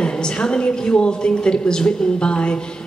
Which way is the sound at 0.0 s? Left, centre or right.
Centre.